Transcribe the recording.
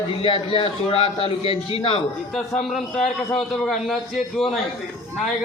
जिल्ह्यातल्या 16 तालुक्यांची नाव. इथं संभ्रम तयार कसा होतो बघा. नचे दोन आहे. नायगाव.